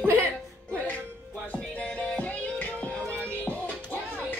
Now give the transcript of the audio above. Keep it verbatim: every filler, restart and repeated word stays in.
Whip, whip. Watch me.